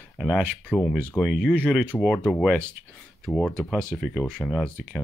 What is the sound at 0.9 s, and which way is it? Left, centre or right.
Speech, centre.